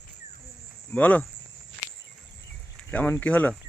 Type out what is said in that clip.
বলো কেমন কি হলো?